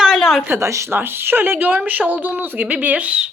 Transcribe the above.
Değerli arkadaşlar, şöyle görmüş olduğunuz gibi bir